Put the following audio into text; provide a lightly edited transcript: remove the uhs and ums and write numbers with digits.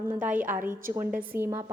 മാറുന്നതായി അറിയിച്ചുകൊണ്ട് സീമ.